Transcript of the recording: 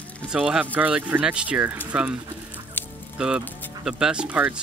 And so we'll have garlic for next year from the best parts.